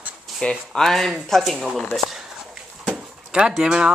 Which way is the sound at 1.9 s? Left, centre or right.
Centre.